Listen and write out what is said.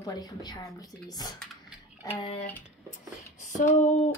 Nobody can be harmed with these. So.